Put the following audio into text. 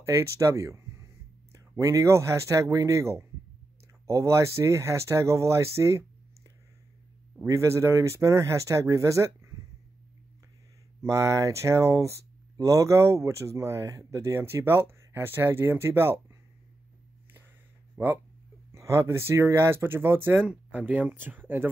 LHW. Winged Eagle, hashtag Winged Eagle. Oval IC, hashtag Oval IC. Revisit WWE Spinner, hashtag revisit. My channel's logo, which is the DMT belt, hashtag DMT belt. Well, happy to see you guys put your votes in. I'm DMT.